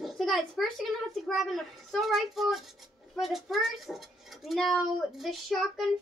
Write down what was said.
So guys, first you're gonna have to grab an assault rifle for the first. Now the shotgun.